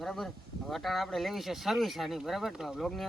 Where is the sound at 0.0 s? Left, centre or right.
Centre.